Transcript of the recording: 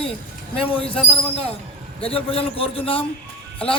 మేము ఈ సందర్భంగా గజ్వేల్ ప్రజలను కోరుతున్నాం. అలా.